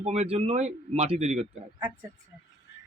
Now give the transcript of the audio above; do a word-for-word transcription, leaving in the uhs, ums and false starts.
পোমের জন্যই মাটি তৈরি করতে হয়। আচ্ছা আচ্ছা।